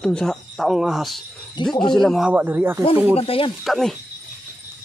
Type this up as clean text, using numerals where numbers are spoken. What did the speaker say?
Sa taong ahas. Di gyud sila mahawa diri kay tungod kani.